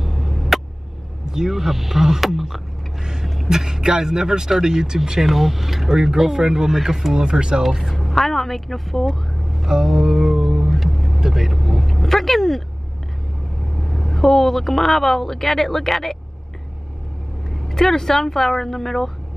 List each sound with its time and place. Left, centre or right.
0.0 s vehicle: centre
1.2 s speech: centre
3.0 s vehicle: centre
3.4 s speech: centre
7.2 s speech: right
7.9 s speech: centre
9.6 s music: centre
10.8 s vehicle: centre
11.1 s vehicle: centre
13.8 s speech: centre
17.5 s speech: centre